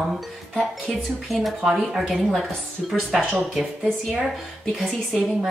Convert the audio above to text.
That kids who pee in the potty are getting like a super special gift this year because he's saving money.